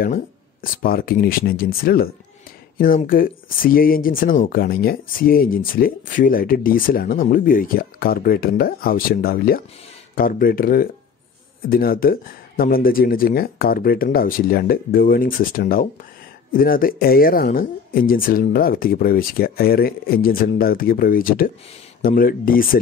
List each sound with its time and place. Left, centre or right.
0.0 s speech: left